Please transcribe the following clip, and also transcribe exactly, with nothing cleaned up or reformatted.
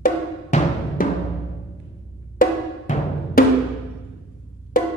(no speech)